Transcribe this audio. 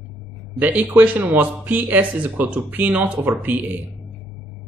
The equation was PS is equal to P naught over PA.